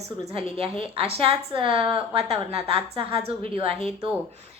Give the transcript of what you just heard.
सुरू झालेली आहे. अशाच वातावरणात आजचा हा जो व्हिडिओ आहे तो.